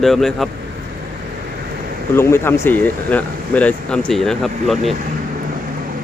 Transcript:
เดิมเลยครับ คุณลุงไม่ทำสีนะไม่ได้ทำสีนะครับรถนี้